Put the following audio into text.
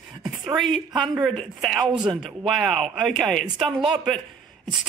300,000. Wow. Okay, it's done a lot, but it's